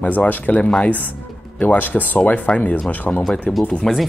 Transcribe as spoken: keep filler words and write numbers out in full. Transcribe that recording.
Mas eu acho que ela é mais... Eu acho que é só Wi-Fi mesmo, acho que ela não vai ter Bluetooth. Mas enfim.